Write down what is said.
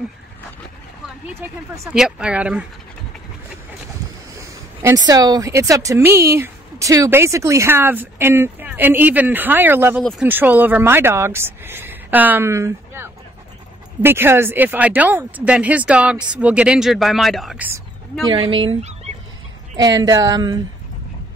Hold on, can you take him for a second? Yep, I got him. And so it's up to me to basically have an even higher level of control over my dogs. Because if I don't, then his dogs will get injured by my dogs. No, you know what I mean? And